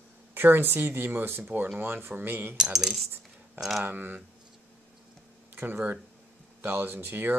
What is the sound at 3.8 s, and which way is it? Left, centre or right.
Speech, right.